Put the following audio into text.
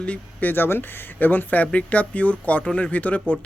পেয়ে যাবেন এবং ফ্যাব্রিকটা পিওর কটনের ভিতরে পড়তে।